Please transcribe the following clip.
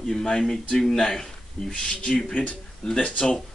You made me do now, you stupid little.